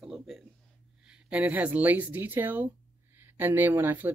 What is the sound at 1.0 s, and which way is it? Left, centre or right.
Speech, centre.